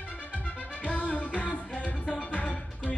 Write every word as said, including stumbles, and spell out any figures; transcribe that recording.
Guns, guns, having some fun.